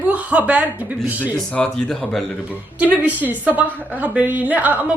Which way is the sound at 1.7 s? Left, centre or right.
Centre.